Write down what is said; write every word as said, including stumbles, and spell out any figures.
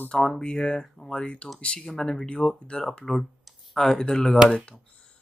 मुल्तान भी है हमारी, तो इसी के मैंने वीडियो इधर अपलोड इधर लगा देता हूँ।